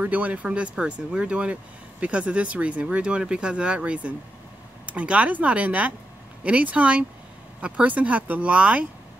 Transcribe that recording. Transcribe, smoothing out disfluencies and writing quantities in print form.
We're doing it from this person. We're doing it because of this reason. We're doing it because of that reason. And God is not in that. Anytime a person have to lie